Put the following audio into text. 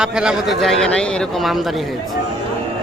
ফেলার মতো জায়গা নাই, এরকম আমদানি হয়েছে।